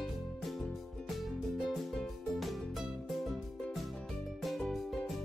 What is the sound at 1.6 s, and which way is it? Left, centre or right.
Music, centre.